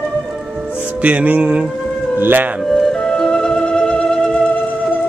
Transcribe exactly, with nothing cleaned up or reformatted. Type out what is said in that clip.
Spinning lamp.